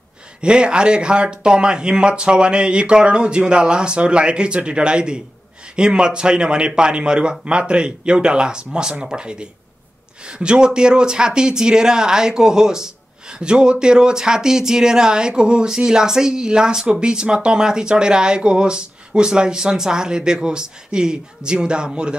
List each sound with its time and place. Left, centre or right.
0.4 s speech: centre